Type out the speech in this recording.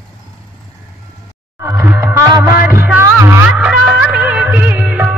আমার।